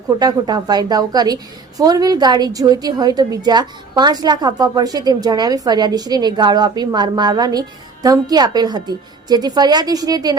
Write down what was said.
ખોટા ખોટા વાયદાઓ કરી ફોર વ્હીલ ગાડી જોઈતી હોય તો બીજા 5 લાખ આપવા પડશે તેમ જણાવી ફરિયાદીશ્રીને ગાળો આપી માર મારવાની ધમકી આપેલ હતી. જેથી ફરિયાદીશ્રીએ તેના